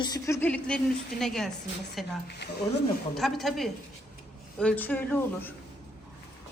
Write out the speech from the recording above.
Süpürgeliklerin üstüne gelsin mesela. Öyle mi yapalım? Tabii tabii. Ölçü öyle olur.